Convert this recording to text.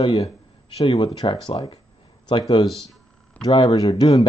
Show you what the track's like. It's like those drivers are doing.